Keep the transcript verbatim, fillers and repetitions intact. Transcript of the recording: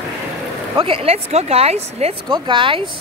Okay, let's go, guys. Let's go, guys.